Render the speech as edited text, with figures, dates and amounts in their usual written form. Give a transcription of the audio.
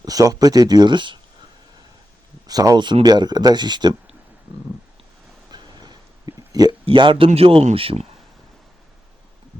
Sohbet ediyoruz. Sağ olsun bir arkadaş işte yardımcı olmuşum.